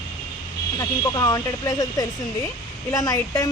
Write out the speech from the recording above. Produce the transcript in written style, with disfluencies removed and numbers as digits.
నాకు ఇంకొక haunted place అయితే తెలిసింది. ఇలా నైట్ టైం.